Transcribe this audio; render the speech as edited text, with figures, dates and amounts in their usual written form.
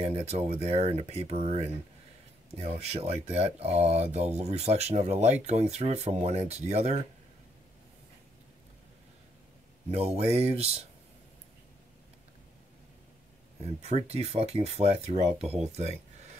That's over there in the paper and, you know, shit like that. The reflection of the light going through it from one end to the other. No waves. And pretty fucking flat throughout the whole thing.